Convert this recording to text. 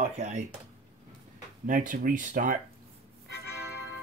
Okay, now to restart.